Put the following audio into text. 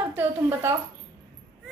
करते हो तुम बताओ?